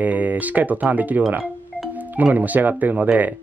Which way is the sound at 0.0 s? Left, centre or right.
Right.